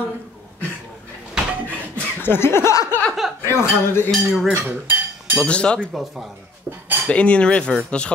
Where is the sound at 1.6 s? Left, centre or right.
Left.